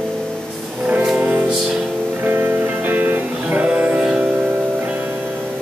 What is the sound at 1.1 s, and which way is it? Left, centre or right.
Music, right.